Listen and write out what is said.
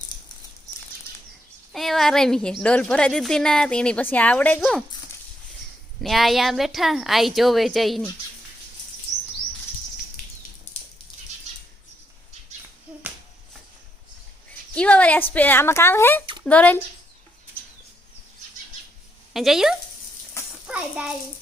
એવા રમી હે, ડોલ ભરાઈ દીધી ના એની પછી આવડે ગયું ને. આ અહીંયા બેઠા, આઈ જોવે જઈની. કેવા વાળી આમાં કામ હે દોરેલ જયું.